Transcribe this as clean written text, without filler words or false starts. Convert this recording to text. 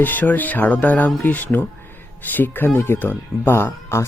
ঈশ্বর সারদা রামকৃষ্ণ শিক্ষা নিকেতন বা।